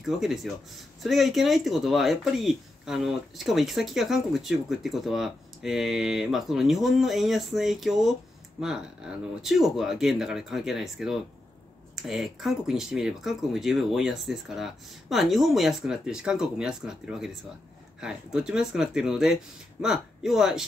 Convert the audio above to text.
くわけですよ。それがいけないってことは、やっぱり、しかも行き先が韓国、中国ってことは、まあ、この日本の円安の影響を、まあ、中国は元だから関係ないですけど、韓国にしてみれば、韓国も十分ウォン安ですから、まあ、日本も安くなってるし、韓国も安くなってるわけですわ。はい。どっちも安くなってるので、まあ、要は、